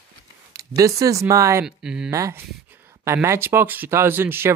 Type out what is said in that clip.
This is my Matchbox 2000 Chevrolet.